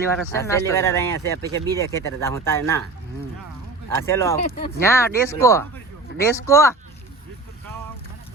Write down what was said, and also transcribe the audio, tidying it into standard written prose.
વાર છે ને. છેલ્લી વાર અહીંયા છે, પછી બીજે ખેતર જાઉં તારે ના. આ છેલ્લો. ન્યા ડિસ્કો ડિસ્કો.